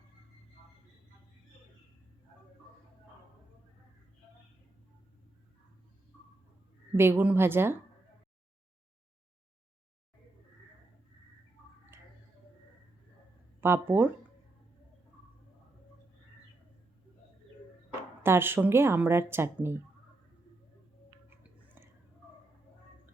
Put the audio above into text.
বেগুন ভাজা, পাঁপড়, তার সঙ্গে আমড়ার চাটনি।